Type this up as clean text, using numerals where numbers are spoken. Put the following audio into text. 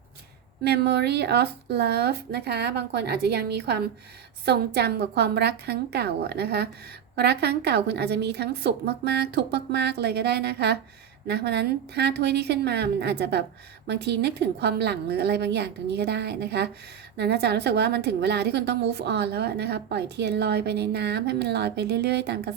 Memory of love นะคะบางคนอาจจะยังมีความทรงจำกับความรักครั้งเก่าอะนะคะ รักครั้งเก่าคุณอาจจะมีทั้งสุขมากๆ ทุกข์มาก ๆ เลยก็ได้นะคะนะเพราะนั้นห้าถ้วยที่ขึ้นมามันอาจจะแบบบางทีนึกถึงความหลังหรืออะไรบางอย่างตรงนี้ก็ได้นะคะนั้นอาจารย์รู้สึกว่ามันถึงเวลาที่คุณต้อง move on แล้วนะคะ ปล่อยเทียนลอยไปในน้ำให้มันลอยไปเรื่อยๆ ตามกระ